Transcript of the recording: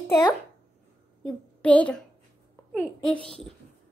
There? You better. Where is he?